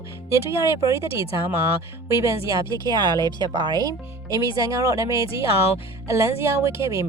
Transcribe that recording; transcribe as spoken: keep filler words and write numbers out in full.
မြင်တွေ့ရတဲ့ပရိသတ်တွေကြားမှာဝေဖန်စရာဖြစ်ခဲ့ရတာလည်းဖြစ်ပါတယ်။အီမီဆန်ကတော့နာမည်ကြီးအောင်အလန်းစရာဝတ်ခဲ့ပေ